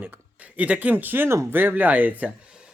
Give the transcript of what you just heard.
І таким чином виявляється,